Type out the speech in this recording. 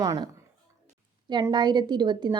ആണ്. 2024.